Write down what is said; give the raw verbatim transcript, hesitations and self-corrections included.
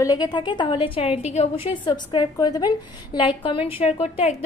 লেগে থাকে তাহলে চ্যানেলটিকে অবশ্যই সাবস্ক্রাইব করে দেবেন, like, comment, share করতে একদম।